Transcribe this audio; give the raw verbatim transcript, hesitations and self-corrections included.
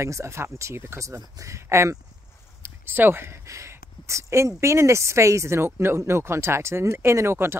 Things that have happened to you because of them. Um, so in being in this phase of the no, no, no contact, and in, in the no contact.